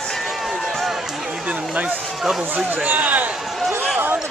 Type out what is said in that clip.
He did a nice double zigzag.